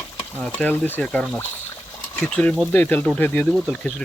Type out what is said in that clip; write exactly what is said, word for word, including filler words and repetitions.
তেল দিছি এর কারণ আছে, খিচুড়ির মধ্যে এই তেলটা উঠে দিয়ে দিব, তাহলে খিচুড়ি।